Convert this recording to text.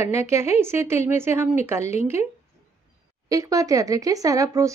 करना क्या है, इसे तेल में से हम निकाल लेंगे। एक बात याद रखिए, सारा प्रोसेस।